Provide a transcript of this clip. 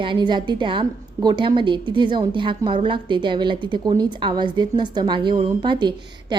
आणि जाते त्या गोठ्यामध्ये. तिथे जाऊन ती हाक मारू लागते. त्यावेळेला तिथे कोणीच आवाज देत नसतं. मागे वळून पाहते. त्या.